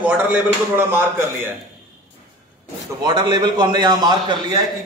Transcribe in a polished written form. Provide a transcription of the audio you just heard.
Water level को थोड़ा mark कर लिया है, तो वाटर लेवल को हमने यहाँ मार्क कर लिया है कि।